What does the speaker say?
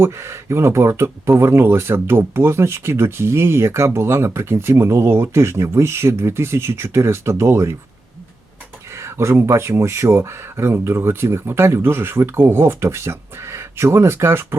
І воно повернулося до позначки, до тієї, яка була наприкінці минулого тижня, вище 2400 доларів. Отже, ми бачимо, що ринок дорогоцінних металів дуже швидко оговтався. Чого не скажеш про